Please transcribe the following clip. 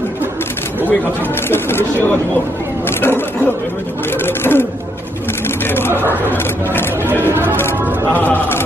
목이 갑자기 크게 쉬어가지고 왜 그런지 모르겠는데. 네, 아.